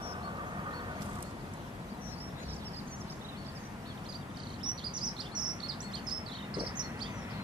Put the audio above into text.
(no speech)